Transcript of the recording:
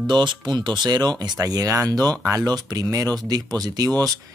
2.0 está llegando a los primeros dispositivos.